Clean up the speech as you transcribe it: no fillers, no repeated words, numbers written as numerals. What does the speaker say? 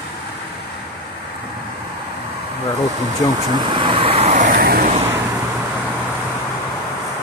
We're at Oakland Junction.